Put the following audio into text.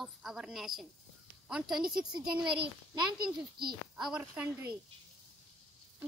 Of our nation. On 26 January 1950, our country.